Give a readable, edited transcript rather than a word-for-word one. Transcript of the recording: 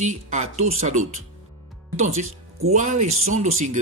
A tu salud. Entonces, ¿cuáles son los ingredientes?